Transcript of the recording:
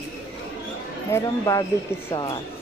Merong barbecue sauce.